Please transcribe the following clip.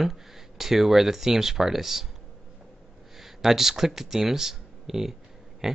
To where the themes part is. Now just click the themes. Okay.